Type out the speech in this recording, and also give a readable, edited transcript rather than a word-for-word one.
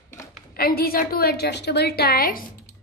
And these are two adjustable tires.